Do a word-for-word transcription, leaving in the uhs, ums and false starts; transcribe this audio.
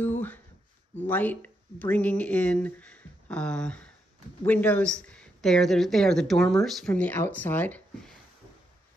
Light bringing in uh, windows. They are the, they are the dormers from the outside.